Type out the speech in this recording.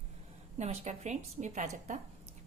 नमस्कार फ्रेंड्स, मी प्राजक्ता.